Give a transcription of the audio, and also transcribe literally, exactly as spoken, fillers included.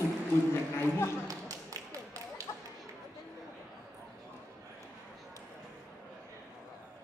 สุขอุ่นอย่างใดนี่